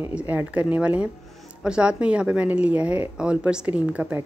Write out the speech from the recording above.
Add करने वाले हैं। और साथ में यहाँ पे मैंने लिया है ऑलपर्स क्रीम का पैकेट।